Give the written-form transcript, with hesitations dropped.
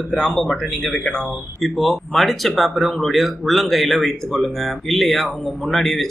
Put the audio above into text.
கிராம்பை மட்டும் நீங்க வைக்கணும். இப்போ மடிச்ச பேப்பரை உங்களுடைய உள்ளங்கையில வைத்துக் கொள்ளுங்க, இல்லையா உங்க முன்னாடியே.